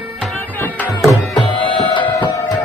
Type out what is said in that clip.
(no speech)